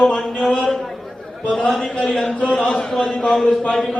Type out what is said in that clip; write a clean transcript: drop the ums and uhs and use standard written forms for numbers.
मान्यवर पदाधिकारी यांचं राष्ट्रवादी काँग्रेस पार्टी.